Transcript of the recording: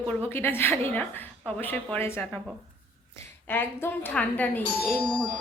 করবো কিনা জানি না, অবশ্যই পরে জানাবো। একদম ঠান্ডা নেই এই মুহূর্তে।